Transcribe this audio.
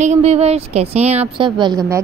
Viewers, कैसे हैं आप सब। Welcome back.